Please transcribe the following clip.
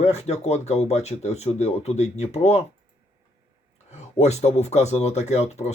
Верхня Конка, ви бачите, отсюди, отуди Дніпро. Ось тому вказано таке от.